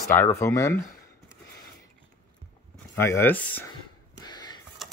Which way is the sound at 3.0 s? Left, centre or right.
Centre.